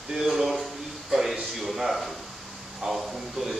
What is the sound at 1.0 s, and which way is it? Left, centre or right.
A man's voice, centre.